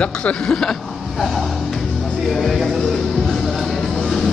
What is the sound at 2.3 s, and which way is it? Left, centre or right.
Speech, centre.